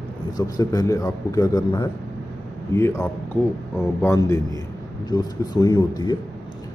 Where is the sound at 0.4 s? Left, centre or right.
Centre.